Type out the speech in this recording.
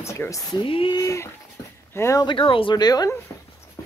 Let's go see how the girls are doing.